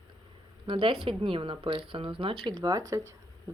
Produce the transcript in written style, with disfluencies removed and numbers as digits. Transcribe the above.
На 10 днів написано, значить 20.